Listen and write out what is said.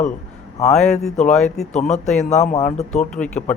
1995ஆம் ஆண்டு தோற்றுவிக்கப்பட்டது.